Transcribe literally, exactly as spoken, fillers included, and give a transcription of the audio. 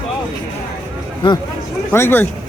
হ্যাঁ মানিক ভাই।